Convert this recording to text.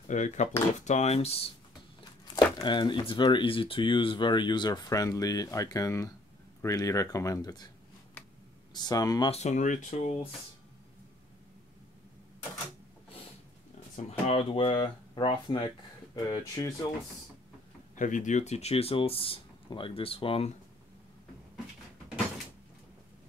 A couple of times, and it's very easy to use, very user-friendly. I can really recommend it. Some masonry tools, some hardware, roughneck chisels, heavy-duty chisels like this one.